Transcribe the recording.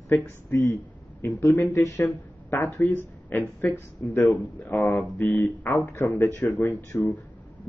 Fix the implementation pathways and fix the outcome that you're going to